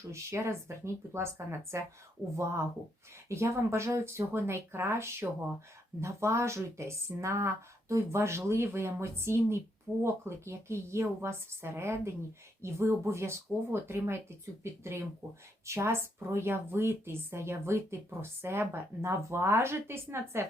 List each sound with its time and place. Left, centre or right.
0.1 s speech: right
3.2 s speech: right